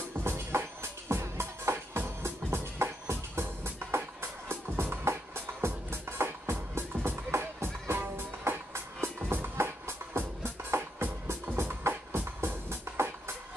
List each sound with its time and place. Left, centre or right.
0.2 s music: right